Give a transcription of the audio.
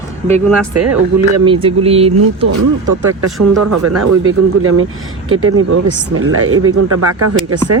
বেগুন আছে, ওগুলি আমি যেগুলি নতুন তত একটা সুন্দর হবে না, ওই বেগুনগুলি আমি কেটে নিব। বিসমিল্লাহ। এই বেগুনটা বাঁকা হয়ে গেছে।